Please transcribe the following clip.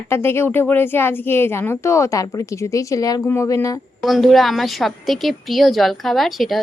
8টা থেকে উঠে পড়েছে আজকে, জানো তো। তারপরে কিছুতেই ছেলে আর ঘুমোবে না। বন্ধুরা, আমার সব থেকে প্রিয় জলখাবার সেটা।